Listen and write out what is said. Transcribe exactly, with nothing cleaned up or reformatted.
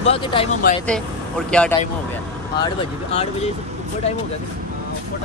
सुबह के टाइम हम आए थे और क्या टाइम हो गया, आठ बजे। आठ बजे से ऊपर टाइम हो गया। हाँ।